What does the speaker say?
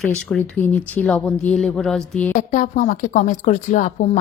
Fresh করে ধুয়ে নিচ্ছি লবণ দিয়ে, লেবু রস দিয়ে। একটা আপু আমাকে কমেন্টস করেছিল, আপু।